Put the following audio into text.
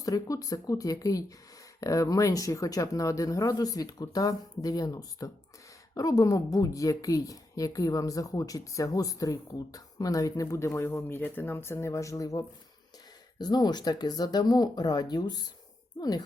Гострий кут – це кут, який менший хоча б на 1 градус від кута 90. Робимо будь-який, який вам захочеться, гострий кут. Ми навіть не будемо його міряти, нам це не важливо. Знову ж таки, задамо радіус. Ну, нехай.